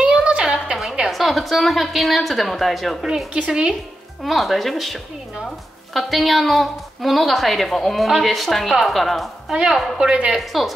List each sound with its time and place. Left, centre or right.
0.0 s a sound: right
1.1 s a woman's voice: centre
3.3 s a woman's voice: right
4.2 s a woman's voice: centre
9.5 s a woman's voice: centre
10.3 s a woman's voice: centre